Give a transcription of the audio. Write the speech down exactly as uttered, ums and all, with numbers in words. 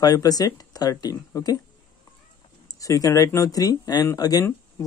five plus eight, thirteen. Okay, so you can write now three and again.